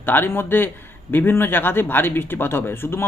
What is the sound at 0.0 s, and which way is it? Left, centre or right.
Speech, left.